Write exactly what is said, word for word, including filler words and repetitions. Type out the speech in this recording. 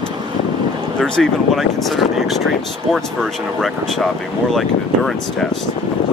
There's even what I consider the extreme sports version of record shopping, more like an endurance test.